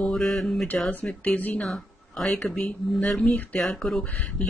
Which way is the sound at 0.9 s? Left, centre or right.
Left.